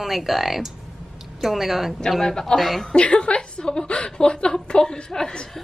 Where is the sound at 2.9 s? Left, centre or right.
Left.